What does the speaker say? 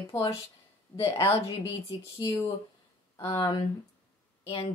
Push the LGBTQ and